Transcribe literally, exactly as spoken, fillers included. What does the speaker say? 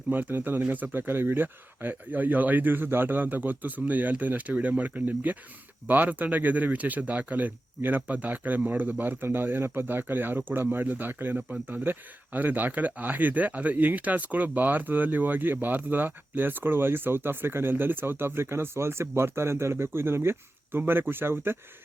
ಮಾಡ್ತೇನೆ ಅಂತ. ನನಗನ್ಸೋ ಪ್ರಕಾರ ವಿಡಿಯೋ ಐದು ದಿವಸ ದಾಟಲ್ಲ ಅಂತ ಗೊತ್ತು. ಸುಮ್ಮನೆ ಹೇಳ್ತೇನೆ ಅಷ್ಟೇ ವಿಡಿಯೋ ಮಾಡ್ಕೊಂಡು ನಿಮಗೆ. ಭಾರತ ತಂಡ ಗೆದ್ದರೆ ವಿಶೇಷ ದಾಖಲೆ. ಏನಪ್ಪ ದಾಖಲೆ ಮಾಡೋದು ಭಾರತ ತಂಡ? ಏನಪ್ಪ ದಾಖಲೆ? ಯಾರು ಕೂಡ ಮಾಡಿಲ್ಲ ದಾಖಲೆ. ಏನಪ್ಪ ಅಂತ ಅಂದರೆ, ಆದರೆ ದಾಖಲೆ ಆಗಿದೆ. ಆದರೆ ಯಂಗ್ಸ್ಟರ್ಸ್ಗಳು ಭಾರತದಲ್ಲಿ ಹೋಗಿ, ಭಾರತದ ಪ್ಲೇಯರ್ಸ್ಗಳು ಹೋಗಿ ಸೌತ್ ಆಫ್ರಿಕಾ ನೆಲದಲ್ಲಿ ಸೌತ್ ಆಫ್ರಿಕಾನ ಸೋಲಿಸಿ ಬರ್ತಾರೆ ಅಂತ ಹೇಳಬೇಕು. ಇದು ನಮಗೆ ತುಂಬಾ ಖುಷಿ ಆಗುತ್ತೆ.